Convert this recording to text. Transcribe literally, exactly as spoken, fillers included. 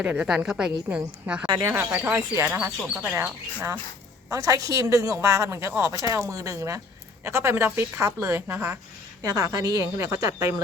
เดี๋ยวจะดันเข้าไปนิดนึงนะคะเนี่ยค่ะไปท่อไอเสียนะคะสวมเข้าไปแล้วนะต้องใช้ครีมดึงออกมาค่ะถึงจะออกไม่ใช่เอามือดึงนะ แล้วก็ไปมันจะฟิตคับเลยนะคะ เนี่ยค่ะแค่นี้เองเนี่ยเขาจัดเต็ม